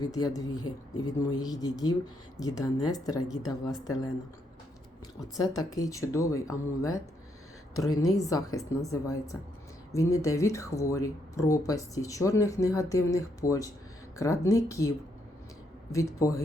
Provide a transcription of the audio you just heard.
Від Ядвіги і від моїх дідів, діда Нестора, діда Властелена. Оце такий чудовий амулет, тройний захист називається. Він іде від хворі, пропасті, чорних негативних порч, крадників, від.